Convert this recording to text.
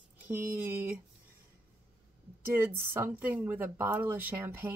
He did something with a bottle of champagne.